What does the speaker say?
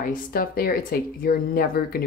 stuff there, it's like you're never gonna